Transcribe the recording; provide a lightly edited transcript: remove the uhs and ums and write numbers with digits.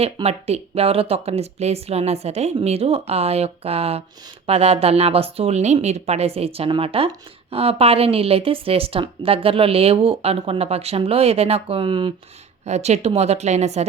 మట్టి ఎవరో తొక్కని ప్లేస్లో అయినా సరే మీరు ఆ యొక్క పదార్థాలని, ఆ వస్తువుల్ని మీరు పడేసేయచ్చు అనమాట. పారే నీళ్ళు అయితే శ్రేష్టం. దగ్గరలో లేవు అనుకున్న పక్షంలో ఏదైనా చెట్టు మొదట్లో అయినా సరే.